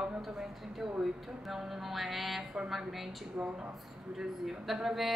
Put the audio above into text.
O meu tamanho é 38. Não é forma grande igual o nosso do Brasil. Dá pra ver.